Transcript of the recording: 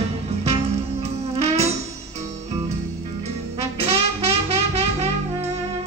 (no speech)